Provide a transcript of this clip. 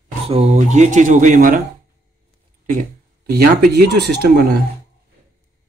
सो ये चीज़ हो गई हमारा, ठीक है। तो यहाँ पे ये जो सिस्टम बना है।